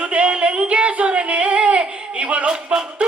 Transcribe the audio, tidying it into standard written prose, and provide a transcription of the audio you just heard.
ലങ്കേശ്വരനെ ഇവളൊപ്പം.